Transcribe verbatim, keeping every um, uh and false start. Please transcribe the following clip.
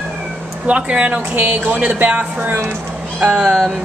Walking around okay, going to the bathroom. Um,